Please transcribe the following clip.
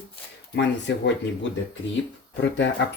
У мене сьогодні буде кріп, проте.